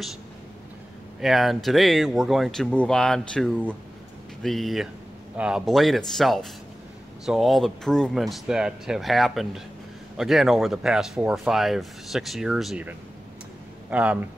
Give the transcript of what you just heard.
And today we're going to move on to the blade itself. So all the improvements that have happened, again, over the past 4, 5, 6 years even.